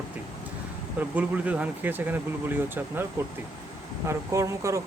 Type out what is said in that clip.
কর্তৃ। তাহলে বুলবুলিতে ধান খেয়েছে, এখানে বুলবুলি হচ্ছে আপনার কর্তৃ। আর কর্মকারক।